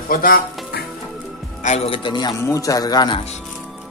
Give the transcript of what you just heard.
J, algo que tenía muchas ganas.